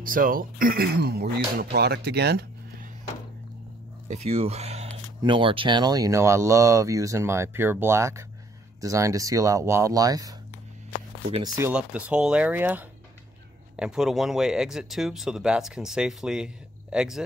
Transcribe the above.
So we're using a product again. If you know our channel, you know I love using my PureBlack, designed to seal out wildlife. We're gonna seal up this whole area and put a one-way exit tube so the bats can safely exit.